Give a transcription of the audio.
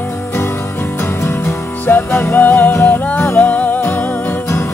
シャラララララ。